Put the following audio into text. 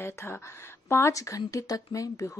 था। 5 घंटे तक मैं बेहोश।